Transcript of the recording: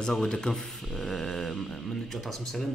ከዛ ወደ ክንፍ የምንጫወት አስመስለን።